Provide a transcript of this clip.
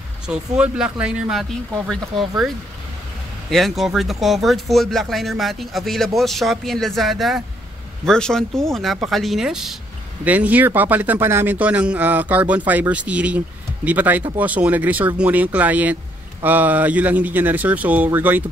So full black liner matting, covered na covered. Ayan, covered na covered, full black liner matting, available Shopee and Lazada. Version 2, napakalinis. Then here, papalitan pa namin to ng carbon fiber steering. Hindi pa tayo tapos, so nag-reserve muna yung client. Yun lang hindi niya na-reserve. So we're going to